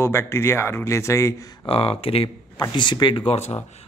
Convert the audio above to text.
ब्याक्टेरियाहरूले चाहिँ के अरे पार्टिसिपेट गर्छ।